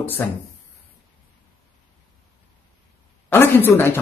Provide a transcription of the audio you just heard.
ផ្សេងឥឡូវខ្ញុំសួរណៃ។